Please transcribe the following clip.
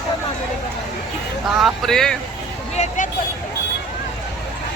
बापरे.